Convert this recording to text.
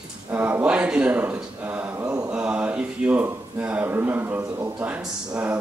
Why did I wrote it? Well, if you remember the old times,